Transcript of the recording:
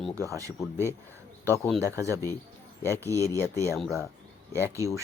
মুখে হাসি ফুটবে। তখন দেখা যাবে একই এরিয়াতে আমরা একই।